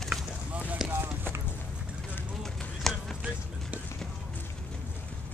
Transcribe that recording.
Love that guy like a brother. He's got first base.